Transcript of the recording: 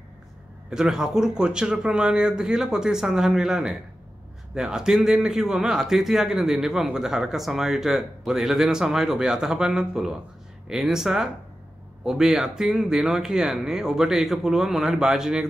එතකොට හකුරු කොච්චර ප්‍රමාණයක්ද කියලා පොතේ සඳහන් වෙලා නැහැ. දැන් අතින් දෙන්න කිව්වම අතේ තියාගෙන දෙන්න එපා. මොකද හරක සමහර විට, මොකද එළදෙන සමහර විට ඔබේ අත හපන්නත් පුළුවන්. ඒ නිසා ඔබේ අතින් දෙනවා කියන්නේ ඔබට ඒක පුළුවන් මොන හරි භාජනයක.